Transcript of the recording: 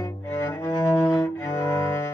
(no speech)